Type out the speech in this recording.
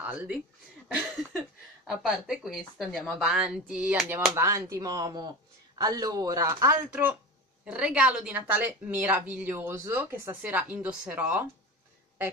Aldi. A parte questo, andiamo avanti, andiamo avanti, Momo. Allora, altro regalo di Natale meraviglioso che stasera indosserò è